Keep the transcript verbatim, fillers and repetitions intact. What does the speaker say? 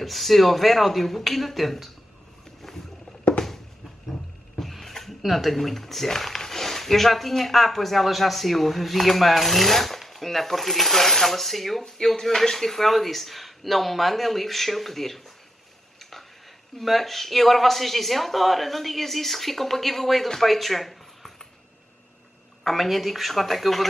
Se houver audiobook, ainda tento. Não tenho muito que dizer. Eu já tinha... Ah, pois ela já saiu. Havia uma menina na Porto Editora que ela saiu e a última vez que tive com ela disse: não me mandem livros sem eu pedir. Mas... E agora vocês dizem: oh Dora, não digas isso que ficam para giveaway do Patreon. Amanhã digo-vos quanto é que eu vou